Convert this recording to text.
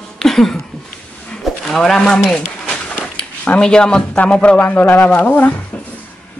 Ahora mami y yo estamos probando la lavadora.